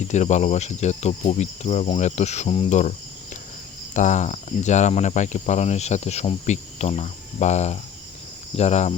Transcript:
পাখিদের ভালোবাসা যে এত পবিত্র এবং এত সুন্দর, তা যারা মানে পাখি পালনের সাথে সম্পৃক্ত না বা যারা।